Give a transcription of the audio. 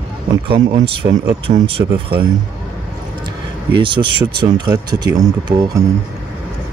Und komm uns vom Irrtum zu befreien. Jesus, schütze und rette die Ungeborenen.